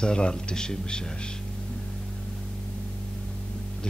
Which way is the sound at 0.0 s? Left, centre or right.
Left.